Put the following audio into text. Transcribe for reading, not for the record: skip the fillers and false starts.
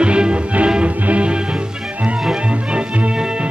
(no speech)